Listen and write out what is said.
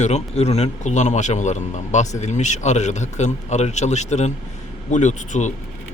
Ürünün kullanım aşamalarından bahsedilmiş. Aracı takın, aracı çalıştırın. Bluetooth'u